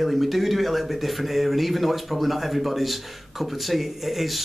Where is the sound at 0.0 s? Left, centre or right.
Centre.